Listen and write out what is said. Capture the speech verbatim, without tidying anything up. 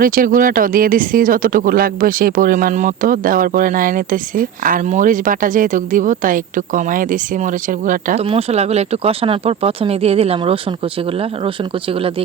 মরিচের গুঁড়াটাও দিয়ে দিছি, যতটুকু লাগবে সেই পরিমাণ মতো। দেওয়ার পরে নাড়িয়ে নিতেছি। আর মরিচ বাটা যেহেতু দিব তাই একটু কমাই দিছি মরিচের গুঁড়াটা। তো মশলাগুলো একটু কষানোর পর প্রথমে দিয়ে দিলাম রসুন কুচিগুলো। রসুন কুচিগুলো দিয়ে।